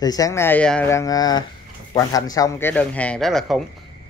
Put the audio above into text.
Thì sáng nay đang hoàn thành xong cái đơn hàng rất là khủng.